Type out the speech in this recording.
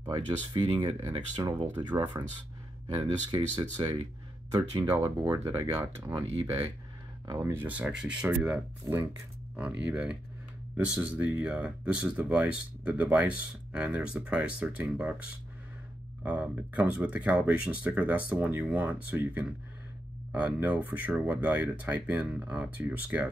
By just feeding it an external voltage reference. And in this case, it's a $13 board that I got on eBay. Let me just actually show you that link on eBay. This is the device, and there's the price, 13 bucks. It comes with the calibration sticker. That's the one you want, so you can know for sure what value to type in to your sketch.